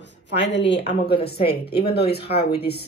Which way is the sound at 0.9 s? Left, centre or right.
Left.